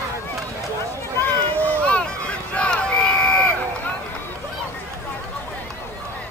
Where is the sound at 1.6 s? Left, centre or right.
Centre.